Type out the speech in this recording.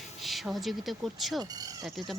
সহযোগিতা করছো, তাতে তো।